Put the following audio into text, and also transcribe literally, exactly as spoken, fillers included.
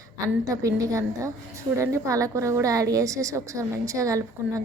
అంత పిండికి అంతా. చూడండి, పాలకూర కూడా యాడ్ చేసేసి ఒకసారి మంచిగా కలుపుకున్నాం.